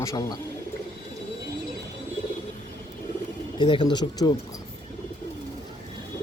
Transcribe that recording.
মাশাআল্লাহ। এই দেখেন দর্শক চোখ।